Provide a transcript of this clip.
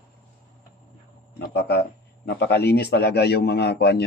Napakalinis talaga yung mga kuan niya.